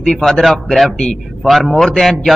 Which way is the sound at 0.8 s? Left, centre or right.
Centre.